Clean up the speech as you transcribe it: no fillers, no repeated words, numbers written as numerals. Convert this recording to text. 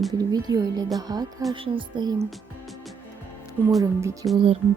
Bir video ile daha karşınızdayım. Umarım videolarımı